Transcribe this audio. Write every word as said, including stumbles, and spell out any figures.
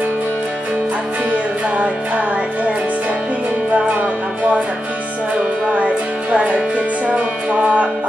I feel like I am stepping wrong. I wanna be so right, but I get so far.